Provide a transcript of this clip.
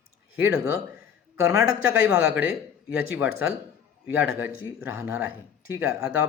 हे ढगं कर्नाटकच्या काही भागाकडे याची वाटचाल या ढगाची राहणार आहे. ठीक आहे. आता.